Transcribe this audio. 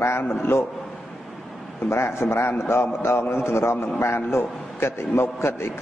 រានមិនលក់ សម្រាកសម្រានម្ដងម្ដងនឹងទង្រាំនឹងបានលក់ គិតឯមុខគិតឯ